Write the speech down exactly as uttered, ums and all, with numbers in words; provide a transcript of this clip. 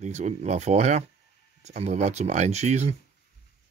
Links unten war vorher, das andere war zum Einschießen.